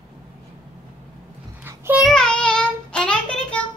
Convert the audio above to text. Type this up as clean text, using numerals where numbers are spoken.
Here I am, and I'm gonna go.